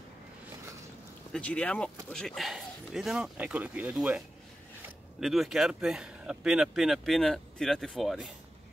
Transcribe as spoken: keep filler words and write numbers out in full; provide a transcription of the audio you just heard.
Le giriamo così, le vedono? Eccole qui le due, le due carpe appena appena appena tirate fuori.